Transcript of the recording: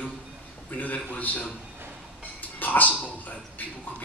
We knew that it was possible that people could be.